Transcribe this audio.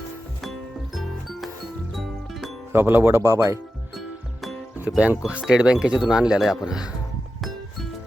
तो आपला वडबाबा आहे. ते बँक, स्टेट बँकेच्यातून आणलेला आहे आपण.